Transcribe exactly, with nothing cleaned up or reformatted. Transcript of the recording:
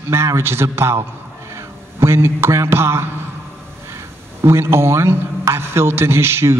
Marriage is about. When Grandpa went on, I filled in his shoes.